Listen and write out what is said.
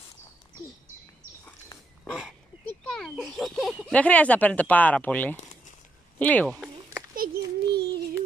Τι κάνεις; Δεν χρειάζεται να παίρνετε πάρα πολύ. Λίγο. Δεν γεμίζω.